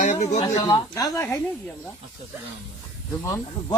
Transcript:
গাঁজা খাই নাকি আমরা? আচ্ছা আচ্ছা, রিপন।